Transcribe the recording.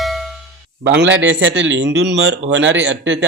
बांगलादेशातील हिंदूंवर होणारे अत्याचार.